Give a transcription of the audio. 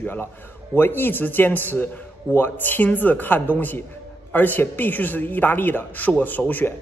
了。我一直坚持，我亲自看东西，而且必须是意大利的，是我首选。